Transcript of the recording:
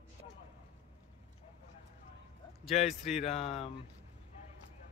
Jai Shri Ram.